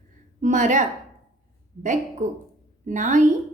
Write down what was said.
ಮರ, ಬೆಕ್ಕು, ನಾಯಿ.